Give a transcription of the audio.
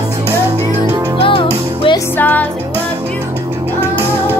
You're beautiful. We're stars and we're beautiful.